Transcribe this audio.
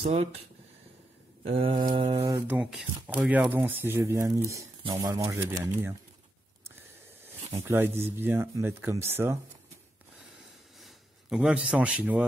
Socle. Donc, regardons si j'ai bien mis. Normalement, j'ai bien mis. Hein. Donc là, ils disent bien mettre comme ça. Donc même si c'est en chinois,